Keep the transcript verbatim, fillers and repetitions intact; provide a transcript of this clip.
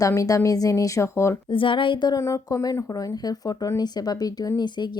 দামি দামি জিনিস সকল। যারা এই ধরনের কমেন্ট করেন, সেই ফটোর নিচে বা ভিডিওর নিচে গিয়া।